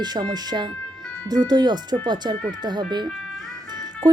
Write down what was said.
সমস্যা, দ্রুতই অস্ত্রোপচার করতে হবে।